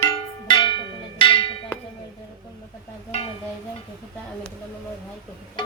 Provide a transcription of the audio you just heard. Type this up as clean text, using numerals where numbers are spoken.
ভাইয়ের কপালে দিলাম ফোঁটা, জমের দ্বারা করলো কাটা, জন্ম দেয় জমকে ফোঁটা, আমি দিলাম আমার ভাইকে ফোঁটা।